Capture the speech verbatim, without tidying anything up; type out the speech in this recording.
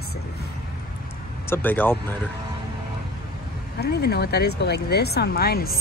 It's a big alternator. I don't even know what that is, but like this on mine is